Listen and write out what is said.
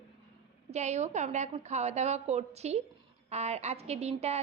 যাই হোক, আমরা এখন খাওয়া দাওয়া করছি। আর আজকে দিনটা।